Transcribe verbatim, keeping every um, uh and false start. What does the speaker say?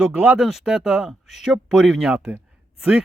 До Гладенштета, щоб порівняти цих.